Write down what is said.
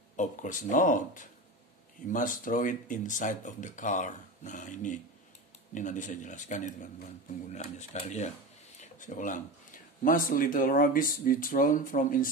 Of course not. He must throw it inside of the car. Nah, ini nanti saya jelaskan ya, teman-teman, penggunaannya sekali ya. Saya ulang. Must little rubbish be thrown from inside?